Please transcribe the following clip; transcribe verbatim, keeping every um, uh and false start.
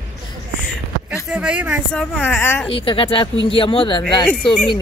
Kasema hii masomo ah. Ikakataa kuingia more than that, so mi.